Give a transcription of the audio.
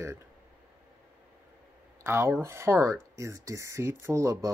Our heart is deceitful above